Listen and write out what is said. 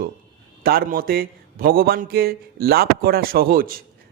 তার মতে ভগবানকে লাভ করা সহজ।